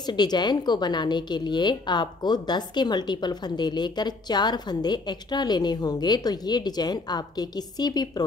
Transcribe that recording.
इस डिजाइन को बनाने के लिए आपको 10 के मल्टीपल फंदे लेकर 4 फंदे एक्स्ट्रा लेने होंगे। तो ये डिजाइन आपके किसी भी